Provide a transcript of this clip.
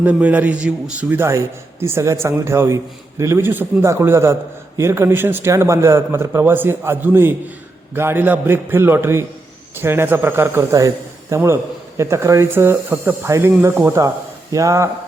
मिळणारी जी सुविधा आहे ती सगळ्यात चांगली ठेवावी. रेल्वेची स्वप्न दाखवली जातात, air condition stand बांधले जातात, मात्र प्रवासी अजूनही गाडीला brake fail lottery खेळण्याचा प्रकार करत आहेत. त्यामुळं या तक्रारीचं फक्त फायलिंग न होता या.